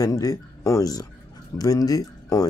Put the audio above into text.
22 11, 22 11.